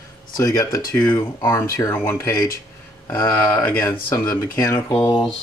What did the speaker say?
So you got the two arms here on one page. Again, some of the mechanicals.